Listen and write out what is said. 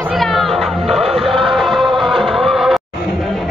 Shri Ram.